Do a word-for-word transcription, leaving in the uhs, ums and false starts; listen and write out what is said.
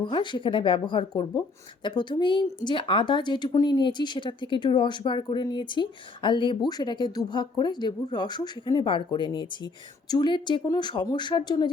সেখানে ব্যবহার করব। তা প্রথমেই যে আদা যেটুকুনি নিয়েছি সেটার থেকে একটু রস বার করে নিয়েছি, আর লেবু সেটাকে দুভাগ করে লেবুর রসও সেখানে বার করে নিয়েছি। চুলের যে কোনো সমস্যার জন্য।